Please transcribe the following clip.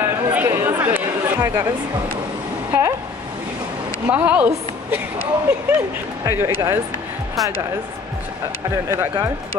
It was good, it was good. Hi guys. Huh? My house. Anyway guys, hi guys. I don't know that guy, but.